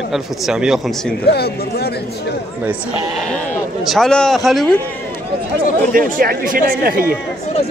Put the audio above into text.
1950 درهم. الله يسخر. شحال خالي وين؟